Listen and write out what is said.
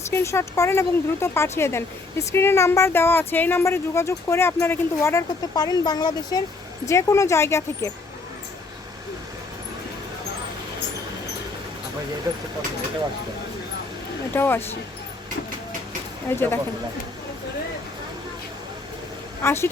Screenshot করেন এবং দ্রুত পাঠিয়ে দেন। স্ক্রিনে নাম্বার দেওয়া আছে, এই নাম্বারে যোগাযোগ করে আপনারা কিন্তু অর্ডার করতে পারেন বাংলাদেশের যে কোনো জায়গা থেকে। তারপরে যে এটা হচ্ছে কটন, এটাও 80 টাকা। এটাও 80। এই যে দেখেন, 80।